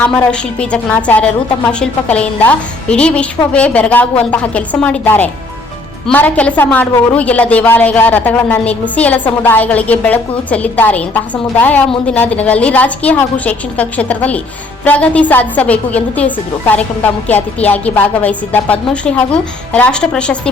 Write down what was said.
ಅಮರ ಶಿಲ್ಪಿ ಜಕಣಾಚಾರ್ಯರು ತಮ್ಮ ಶಿಲ್ಪಕಲೆಯಿಂದ ಇಡೀ ವಿಶ್ವವೇ ಬೆರಗಾಗುವಂತಹ ಕೆಲಸ ಮಾಡಿದ್ದಾರೆ. ಮರ ಕೆಲಸ ಮಾಡುವವರು ಎಲ್ಲ ದೇವಾಲಯಗಳ ರಥಗಳನ್ನು ನಿರ್ಮಿಸಿ ಎಲ್ಲ ಸಮುದಾಯಗಳಿಗೆ ಬೆಳಕು ಚೆಲ್ಲಿದ್ದಾರೆ. ಇಂತಹ ಸಮುದಾಯ ಮುಂದಿನ ದಿನಗಳಲ್ಲಿ ರಾಜಕೀಯ ಹಾಗೂ ಶೈಕ್ಷಣಿಕ ಕ್ಷೇತ್ರದಲ್ಲಿ ಪ್ರಗತಿ ಸಾಧಿಸಬೇಕು ಎಂದು ತಿಳಿಸಿದರು. ಕಾರ್ಯಕ್ರಮದ ಮುಖ್ಯ ಅತಿಥಿಯಾಗಿ ಭಾಗವಹಿಸಿದ್ದ ಪದ್ಮಶ್ರೀ ಹಾಗೂ ರಾಷ್ಟ್ರ ಪ್ರಶಸ್ತಿ.